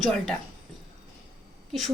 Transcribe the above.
জলটা। কি।